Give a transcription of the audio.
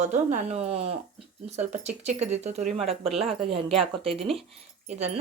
ಅದು ನಾನು ಸ್ವಲ್ಪ ಚಿಕ್ಕ ಚಿಕ್ಕದಿತ್ತು, ತುರಿ ಮಾಡೋಕ್ಕೆ ಬರಲ್ಲ, ಹಾಗಾಗಿ ಹಾಗೆ ಹಾಕೋತಾ ಇದ್ದೀನಿ. ಇದನ್ನು.